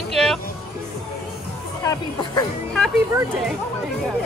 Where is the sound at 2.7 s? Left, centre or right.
Centre.